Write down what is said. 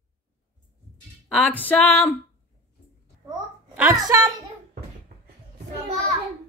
Akşam. Akşam. Sabah.